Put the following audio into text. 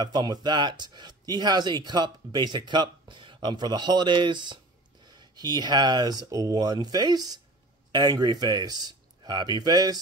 Have fun with that. He has a cup, basic cup, for the holidays. He has one face, angry face, happy face.